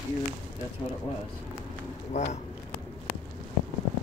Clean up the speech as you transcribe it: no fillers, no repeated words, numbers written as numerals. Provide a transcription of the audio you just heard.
Years, that's what it was. Wow.